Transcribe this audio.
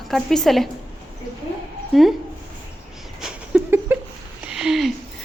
కట్పిస్తలే.